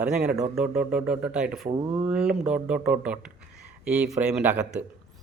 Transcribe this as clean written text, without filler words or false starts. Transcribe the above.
അങ്ങനെ dot dot dot dot dot ഡോട്ടായിട്ട് ഫുള്ളും dot dot dot dot ഈ ഫ്രെയിമിന്റെ അകത്ത്.